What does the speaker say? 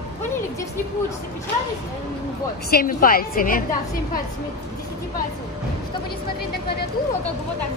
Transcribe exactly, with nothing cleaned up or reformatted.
Поняли, где вслепую все печатать? Вот. Всеми пальцами. Да, всеми пальцами, десяти пальцами. Чтобы не смотреть на клавиатуру, а как бы вот так.